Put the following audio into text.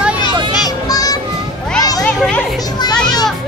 Wait, wait, wait.